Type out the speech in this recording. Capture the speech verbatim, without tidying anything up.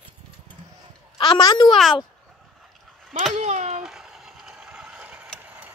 A manuál. Manuál.